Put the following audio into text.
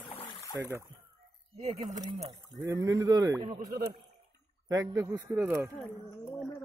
এমনি নি ধরে। এক দে খুশ করে ধর।